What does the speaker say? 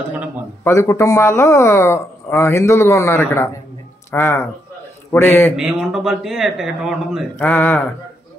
10 కుటుంబాలు హిందువులుగా ఉన్నారు ఇక్కడ. ఇప్పుడు మేము ఉండబట్టి ఎట్లా ఉంటుంది.